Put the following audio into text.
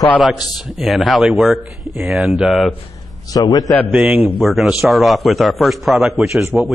Products and how they work. And so with that being, we're going to start off with our first product, which is what we